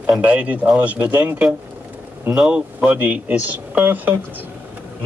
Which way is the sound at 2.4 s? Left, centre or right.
Centre.